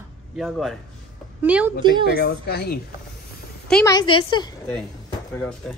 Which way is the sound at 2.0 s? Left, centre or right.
Left.